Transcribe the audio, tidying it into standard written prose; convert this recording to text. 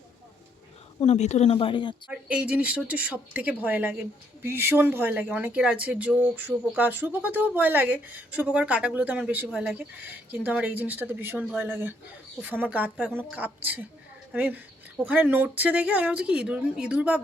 ও না, ভেতরে না বাইরে যাচ্ছে। আর এই জিনিসটা হচ্ছে সব থেকে ভয় লাগে, ভীষণ ভয় লাগে। অনেকের আছে জোক, শুয়োপোকা, শুয়োপোকাতেও ভয় লাগে, শুয়োপোকার কাঁটাগুলোতে আমার বেশি ভয় লাগে, কিন্তু আমার এই জিনিসটাতে ভীষণ ভয় লাগে। উফ, আমার গা হাত পা এখনও কাঁপছে। আমি ওখানে নড়ছে দেখে আমি ভাবছি কি ইঁদুর ইঁদুর বা।